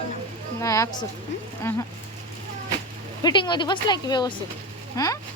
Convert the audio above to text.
नाही अक्षर फिटिंगमध्ये बसलाय की व्यवस्थित. हां.